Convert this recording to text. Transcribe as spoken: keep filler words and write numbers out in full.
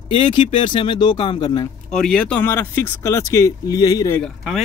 एक ही पैर से हमें दो काम करना है। और यह तो हमारा फिक्स क्लच के लिए ही रहेगा। हमें।